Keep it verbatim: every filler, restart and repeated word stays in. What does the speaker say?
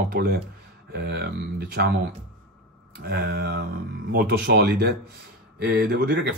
Manopole, ehm, diciamo, ehm, molto solide, e devo dire che